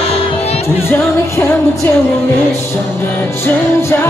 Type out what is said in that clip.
就让你看不见我脸上的挣扎。